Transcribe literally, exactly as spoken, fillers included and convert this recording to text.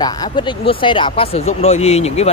Đã quyết định mua xe đã qua sử dụng rồi thì những cái vấn.